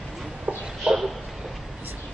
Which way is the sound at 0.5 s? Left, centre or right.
Right.